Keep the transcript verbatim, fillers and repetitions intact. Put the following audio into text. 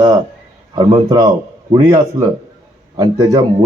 हनुमंतराव कुणी असलं आणि त्याच्या.